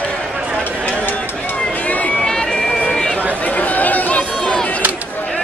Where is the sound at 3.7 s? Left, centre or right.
Left.